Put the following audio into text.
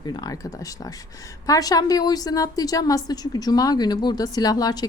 Günü arkadaşlar. Perşembeyi o yüzden atlayacağım aslında çünkü Cuma günü burada silahlar.